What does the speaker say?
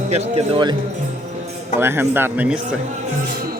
Таке доволі легендарне місце.